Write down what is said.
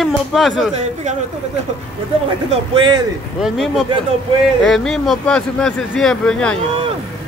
Mismo paso. Usted porque usted no puede. El mismo, usted no puede. El mismo paso me hace siempre, ñaño.